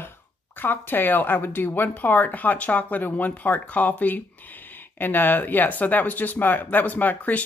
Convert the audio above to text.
Cocktail, I would do 1 part hot chocolate and 1 part coffee. And yeah, so that was just my, that was my